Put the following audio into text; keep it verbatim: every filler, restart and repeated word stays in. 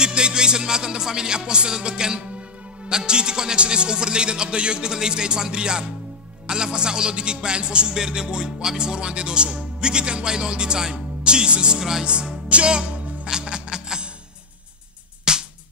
Diep leedwezen maken de familie Apostelen bekend dat G T Connection is overleden op de jeugdige leeftijd van drie jaar. Alla fasa olo dikik bij en fosu de boy, wabi voor one dedoso. Wicked and wild all the time. Jesus Christ. Tjo!